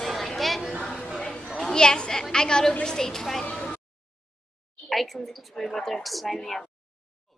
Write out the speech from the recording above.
Like it? Yes, I got over stage fright. I convinced my mother to sign me up.